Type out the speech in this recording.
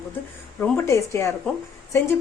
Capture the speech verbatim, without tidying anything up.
ரொம்ப டேஸ்டியாக இருக்கும். செஞ்சு.